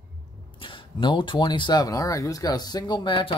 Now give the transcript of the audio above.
No 27. All right, we just got a single match.